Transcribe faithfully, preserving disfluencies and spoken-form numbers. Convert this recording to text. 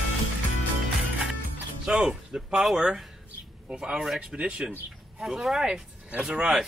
So, the power of our expedition has arrived. Has arrived.